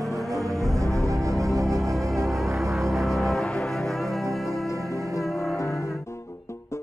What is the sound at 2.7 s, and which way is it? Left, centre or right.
Music, centre.